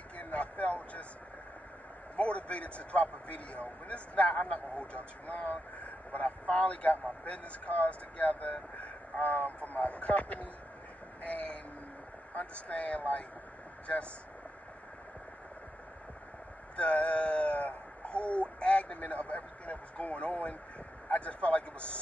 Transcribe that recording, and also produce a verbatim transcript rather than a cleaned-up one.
And I felt just motivated to drop a video. But this is not, I'm not gonna hold y'all too long, but I finally got my business cards together um, for my company and understand like just the whole agony of everything that was going on. I just felt like it was.